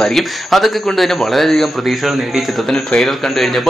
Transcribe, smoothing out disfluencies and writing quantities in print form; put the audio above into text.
അതൊക്കെ കൊണ്ട് തന്നെ വളരെയധികം പ്രതീക്ഷകൾ നേടി ചിത്രത്തിന്റെ ട്രെയിലർ കണ്ടു കഴിഞ്ഞപ്പോൾ.